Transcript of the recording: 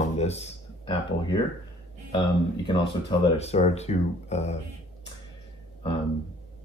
On this apple here. You can also tell that I started to